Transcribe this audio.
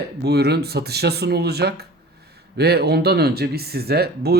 Bu ürün satışa sunulacak ve ondan önce biz size bu